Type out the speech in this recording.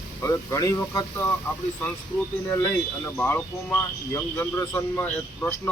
હવે ઘણી વખત આપણી સંસ્કૃતિને લઈ અને બાળકોમાં, યંગ જનરેશનમાં એક પ્રશ્ન.